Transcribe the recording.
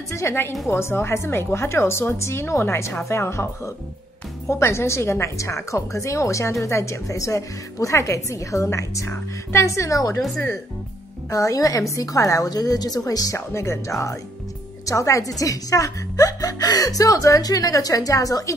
之前在英国的时候，还是美国，他就有说基诺奶茶非常好喝。我本身是一个奶茶控，可是因为我现在就是在减肥，所以不太给自己喝奶茶。但是呢，我就是因为 MC 快来，我就是会小那个你知道，招待自己一下。所以我昨天去那个全家的时候，一